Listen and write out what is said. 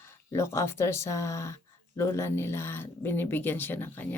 look after sa lola nila. Binibigyan siya ng kanya.